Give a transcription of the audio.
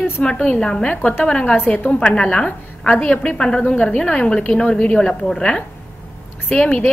மட்டும் இல்லாமல் கொத்தவரங்காய் சேர்த்தும் பண்ணலாம். அது எப்படி பண்ணுறதுங்கிறதையும் நான் உங்களுக்கு இன்னொரு வீடியோவில் போடுறேன். சேம் இதே.